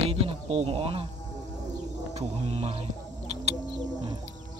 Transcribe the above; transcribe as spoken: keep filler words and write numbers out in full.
ទៀតណាពងល្អណាស់ជួយម៉ែ។